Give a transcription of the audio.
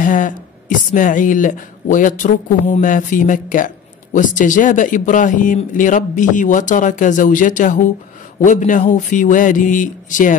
إسماعيل ويتركهما في مكة. واستجاب إبراهيم لربه وترك زوجته وابنه في وادي جاب.